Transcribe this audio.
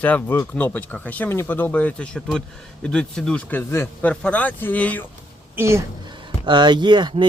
Все в кнопочках. А ще мені подобається, що тут ідуть сідушки з перфорацією і є.